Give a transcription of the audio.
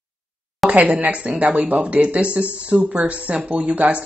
Okay, the next thing that we both did, this is super simple. You guys